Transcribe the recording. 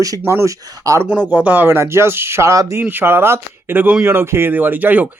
রসিক মানুষ, আর কোনো কথা হবে না, জাস্ট সারাদিন সারা রাত এরকমই যেন খেয়ে যেতে পারি। যাই হোক।